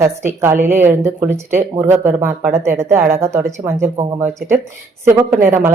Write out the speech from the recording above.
சஷ்டி காலையிலே எழுந்து குளிச்சுட்டு முருகப்பெருமான் படத்தை எடுத்து அழகாக தொடச்சி மஞ்சள் குங்குமம் வச்சுட்டு சிவப்பு நிற மலர்.